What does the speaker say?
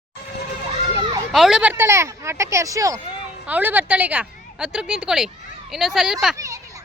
ಅವಳು ಬರ್ತಾಳೆ ಆಟಕ್ಕೆ. ಹರ್ಷು, ಅವಳು ಬರ್ತಾಳೆ ಈಗ. ಹತ್ರಕ್ಕೆ ನಿಂತ್ಕೊಳ್ಳಿ ಇನ್ನೊಂದು ಸ್ವಲ್ಪ.